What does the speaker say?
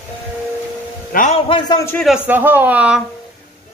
然后换上去的时候啊。